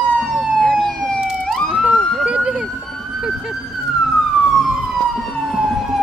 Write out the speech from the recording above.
There it is. Oh,